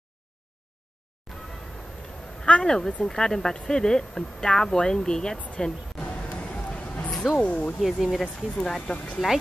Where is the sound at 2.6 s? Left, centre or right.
Centre.